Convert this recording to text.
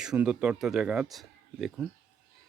সুন্দর তরতাজা গাছ দেখুন।